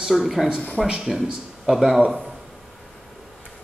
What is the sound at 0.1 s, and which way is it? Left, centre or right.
Speech, centre.